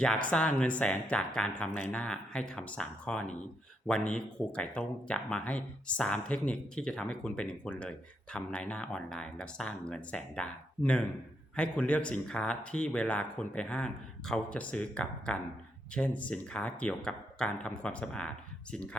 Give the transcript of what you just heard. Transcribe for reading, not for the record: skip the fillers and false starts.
อยากสร้างเงินแสนจากการทำนายหน้าให้ทำ3ข้อนี้ วันนี้ครูไก่โต้งจะมาให้ 3 เทคนิคที่จะทำให้คุณเป็นหนึ่งคนเลยทำนายหน้าออนไลน์แล้วสร้างเงินแสนได้ 1. ให้คุณเลือกสินค้าที่เวลาคนไปห้าง เขาจะซื้อกลับกัน เช่น สินค้าเกี่ยวกับการทำความสะอาด สินค้า